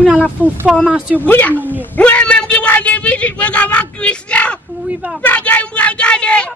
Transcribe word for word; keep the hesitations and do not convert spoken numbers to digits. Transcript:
Kounya l ap fè yon fòmasyon pou timoun yo. Mwen menm ki pral gen pitit mwen k ap aktris la. Wi, papa. Bagay m pral gade.